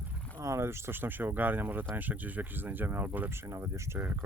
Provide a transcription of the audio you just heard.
No, ale już coś tam się ogarnia, może tańsze gdzieś w jakiś znajdziemy, albo lepszej nawet jeszcze.